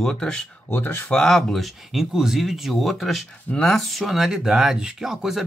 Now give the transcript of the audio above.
Outras fábulas, inclusive de outras nacionalidades, que é uma coisa.